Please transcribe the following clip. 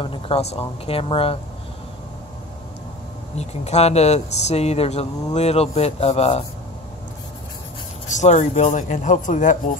Coming across on camera. You can kind of see there's a little bit of a slurry building, and hopefully that will